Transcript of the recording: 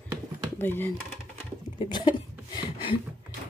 Ba yan?